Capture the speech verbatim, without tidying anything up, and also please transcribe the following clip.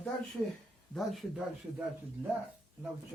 Дальше, дальше, дальше, дальше для навчання.